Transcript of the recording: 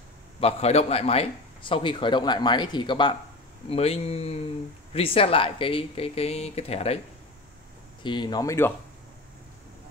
và khởi động lại máy. Sau khi khởi động lại máy thì các bạn mới reset lại cái thẻ đấy thì nó mới được.